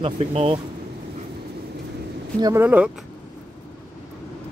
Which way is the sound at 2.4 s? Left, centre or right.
Centre.